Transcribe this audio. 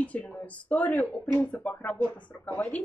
Историю о принципах работы с руководителем.